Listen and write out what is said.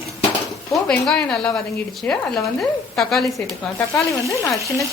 இப்போது வெங்காயம் நல்லா வதங்கிடுச்சு. அதில் வந்து தக்காளி சேர்த்துக்கலாம். தக்காளி வந்து நான் சின்ன